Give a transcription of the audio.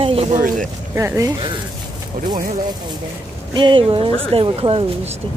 Where the birds at? Right there. Oh, they weren't here last time we came. Yeah, they was. They were closed.